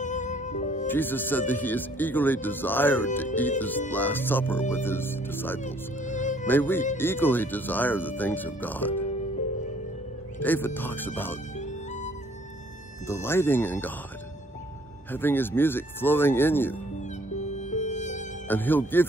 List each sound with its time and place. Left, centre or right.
0.0 s music: centre
0.8 s speech: centre
5.9 s music: left
6.4 s speech: centre
10.4 s speech: centre
13.0 s speech: centre
15.0 s speech: centre
17.3 s music: centre
18.5 s speech: centre